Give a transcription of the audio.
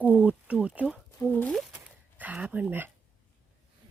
กูดจูดอยู่โอ้ย ขาเพิ่นแหม